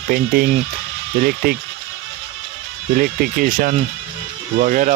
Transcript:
Painting, इलेक्ट्रिकेशन वगैरह।